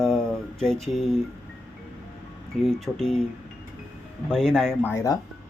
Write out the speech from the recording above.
जयची ही छोटी बहीण आहे मायरा.